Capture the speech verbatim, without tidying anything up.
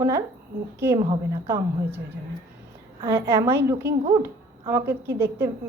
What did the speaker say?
আর কেম হবে না, কাম হয়েছে ওই জন্য। Am I looking good? আমাকে কি দেখতে।